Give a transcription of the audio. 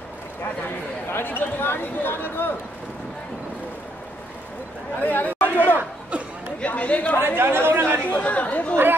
गाड़ी को जाने दो। अरे अरे छोड़ो, ये मिलेगा। अरे जाने दो ना गाड़ी को।